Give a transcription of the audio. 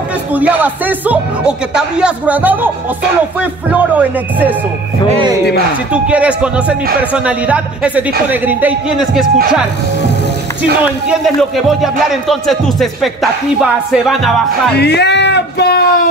Que estudiabas eso o que te habrías graduado o solo fue floro en exceso. Hey, si tú quieres conocer mi personalidad, ese disco de Green Day tienes que escuchar. Si no entiendes lo que voy a hablar, entonces tus expectativas se van a bajar. ¡Tiempo!